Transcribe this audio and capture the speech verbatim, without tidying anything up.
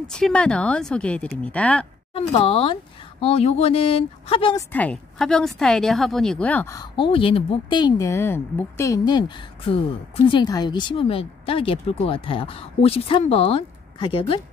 칠만 원 소개해드립니다. 한 번, 어, 요거는 화병 스타일, 화병 스타일의 화분이고요. 어, 얘는 목대 있는, 목대 있는 그 군생 다육이 심으면 딱 예쁠 것 같아요. 오십삼 번 가격은